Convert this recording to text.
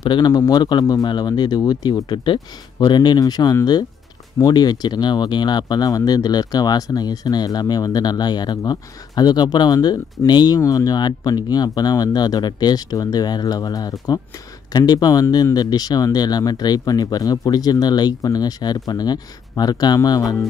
பிறகு நம்ம மோர் குழம்பு மேலே வந்து இது ஊற்றி விட்டுட்டு ஒரு 2 நிமிஷம் வந்து மூடி வச்சுருங்க, ஓகேங்களா? அப்போ தான் வந்து இதில் இருக்க வாசனை கீசனை எல்லாமே வந்து நல்லா இறங்கும். அதுக்கப்புறம் வந்து நெய்யும் கொஞ்சம் ஆட் பண்ணிக்கோங்க. அப்போ தான் வந்து அதோடய டேஸ்ட்டு வந்து வேறு லெவலாக இருக்கும். கண்டிப்பாக வந்து இந்த டிஷ்ஷை வந்து எல்லாமே ட்ரை பண்ணி பாருங்கள். பிடிச்சிருந்தால் லைக் பண்ணுங்கள், ஷேர் பண்ணுங்கள். மறக்காமல் வந்து.